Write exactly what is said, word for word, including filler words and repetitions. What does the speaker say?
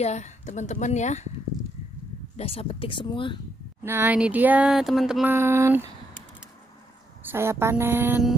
Ya teman-teman ya, udah saya petik semua. Nah ini dia teman-teman, saya panen.